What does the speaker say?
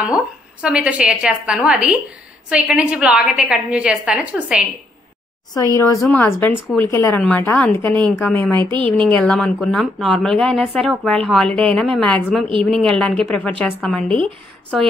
So మీతో share చేస్తాను అది. సో ఇక్కడ నుంచి బ్లాగ్ అయితే కంటిన్యూ చేస్తాను, చూసేయండి. సో ఈరోజు మా హస్బెండ్ స్కూల్కి వెళ్ళారనమాట, అందుకనే ఇంకా మేమైతే ఈవినింగ్ వెళ్దాం అనుకున్నాం. నార్మల్గా అయినా సరే ఒకవేళ హాలిడే అయినా మేము మ్యాక్సిమం ఈవినింగ్ వెళ్ళడానికి ప్రిఫర్ చేస్తామండి. సో.